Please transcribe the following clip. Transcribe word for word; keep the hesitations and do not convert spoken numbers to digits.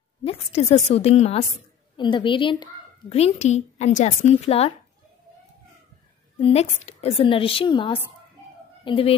Next is a soothing mask in the variant green tea and jasmine flower. Next is a nourishing mask in the variant.